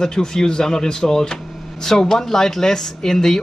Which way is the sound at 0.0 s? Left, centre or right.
Centre.